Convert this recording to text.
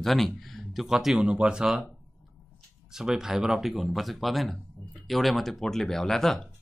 हुन्छ नि, त्यो कति हुनुपर्छ, सबै फाइबर अप्टिक हुनुपर्छ कि पर्दैन? एउटै मात्रै पोर्टले भ्याउला त?